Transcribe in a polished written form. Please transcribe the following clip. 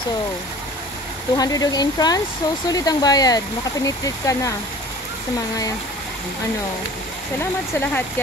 So, 200 yung entrance. So, sulit ang bayad. Makapenetrate ka na sa mga ano. Salamat sa lahat.